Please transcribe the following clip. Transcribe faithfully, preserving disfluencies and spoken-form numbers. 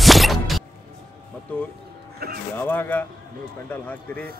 ಮತ್ತು ಯಾವಾಗ ನೀವು ಪೆಂಡಲ್ ಹಾಕ್ತೀರಿ.